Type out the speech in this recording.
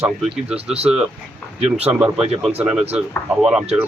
सांगतोय की जसजसं जे नुकसान भरपाईच्या पंचनाम्याचं अहवाल आमच्याकडे.